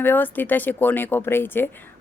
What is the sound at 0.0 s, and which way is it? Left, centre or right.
Speech, centre.